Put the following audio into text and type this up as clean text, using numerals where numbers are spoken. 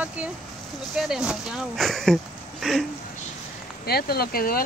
Aquí lo queremos ya. Esto es lo que duele.